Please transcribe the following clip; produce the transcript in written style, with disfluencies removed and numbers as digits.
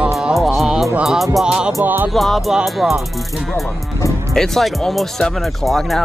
Blah, blah, blah, blah, blah, blah, blah. It's like almost 7 o'clock now.